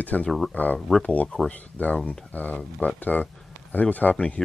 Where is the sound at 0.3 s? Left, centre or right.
Centre.